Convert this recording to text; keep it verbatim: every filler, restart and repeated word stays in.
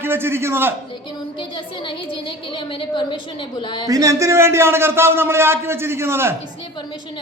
വെച്ചിരിക്കുന്നത്. लेकिन उनके जैसे नहीं जीने के लिए मैंने परमेश्वर ने बुलाया है। പിന്നെ എന്തിനു വേണ്ടിയാണ് കർത്താവ് നമ്മളെ ആക്കി വെച്ചിരിക്കുന്നത്? इसलिए परमेश्वर ने।